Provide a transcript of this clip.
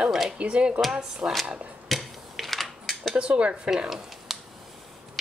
I like using a glass slab, but this will work for now.